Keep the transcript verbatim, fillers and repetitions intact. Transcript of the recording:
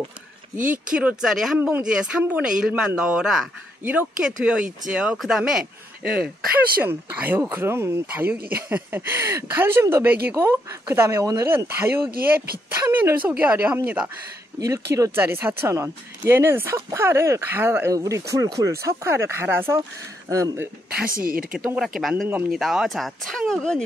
이 킬로그램짜리 한 봉지에 삼분의 일만 넣어라, 이렇게 되어 있지요. 그 다음에 예, 칼슘. 아유, 그럼 다육이 칼슘도 먹이고, 그 다음에 오늘은 다육이의 비타민을 소개하려 합니다. 일 킬로그램짜리 사천 원. 얘는 석화를 갈, 우리 굴, 굴 석화를 갈아서, 음, 다시 이렇게 동그랗게 만든 겁니다. 자, 창흑은